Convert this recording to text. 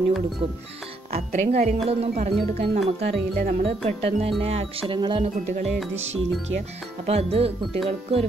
കൊടുക്കും. അത്രയും കാര്യങ്ങളൊന്നും പറഞ്ഞു കൊടുക്കാൻ നമുക്കറിയില്ല. നമ്മൾ പെട്ടെന്ന് തന്നെ അക്ഷരങ്ങളാണ് കുട്ടികളെ എഴുതി ശീലിക്കുക. അപ്പോൾ അത് കുട്ടികൾക്ക് ഒരു.